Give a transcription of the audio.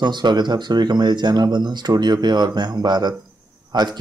तो स्वागत है आप सभी का मेरे चैनल बंधन स्टूडियो पे और मैं हूं भारत। आज की।